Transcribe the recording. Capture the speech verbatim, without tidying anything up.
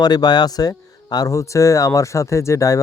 আমারই ভাই আছে, আর হচ্ছে আমার সাথে যে ড্রাইভার।